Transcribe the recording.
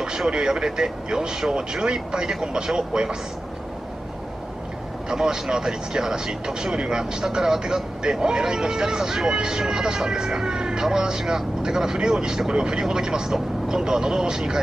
徳勝龍敗れて4勝11敗で今場所を終えます。玉鷲のあたり突き放し、徳勝龍が下からあてがって狙いの左差しを一瞬果たしたんですが、玉鷲が手から振るようにしてこれを振りほどきますと、今度は喉越しに変え。